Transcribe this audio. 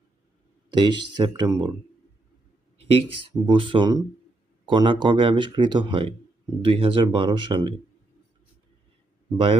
23 September. Higgs boson কণা কবে আবিষ্কৃত হয়? 2012 সালে। বায়ো।